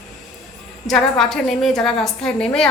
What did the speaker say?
যারা মাঠে নেমে, যারা রাস্তায় নেমে।